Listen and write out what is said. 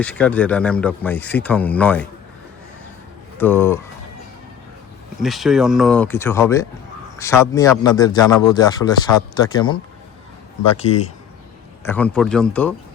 পরিষ্কার যে এটা নেমডকমাই সিথং নয়। তো নিশ্চয়ই অন্য কিছু হবে। স্বাদ নিয়ে আপনাদের জানাবো যে আসলে স্বাদটা কেমন। বাকি এখন পর্যন্ত।